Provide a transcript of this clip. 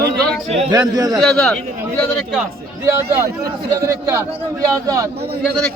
দেন 2000। 2000, 2000 একা, 2000, 2000 একা, 2000, 2000।